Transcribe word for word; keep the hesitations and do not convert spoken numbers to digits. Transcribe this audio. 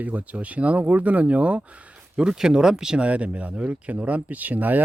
익었죠. 시나노 골드는요, 요렇게 노란빛이 나야 됩니다. 요렇게 노란빛이 나야.